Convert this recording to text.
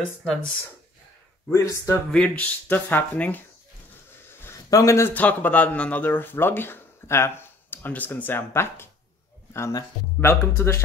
That's real stuff, weird stuff happening. But I'm gonna talk about that in another vlog. I'm just gonna say I'm back. And welcome to the